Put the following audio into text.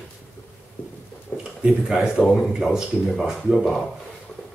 Die Begeisterung in Klaus' Stimme war spürbar.